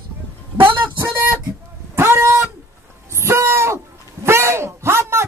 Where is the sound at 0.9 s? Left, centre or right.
Right.